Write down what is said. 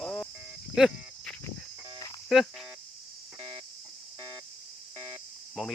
เฮ้ย เฮ้ย หม่องนี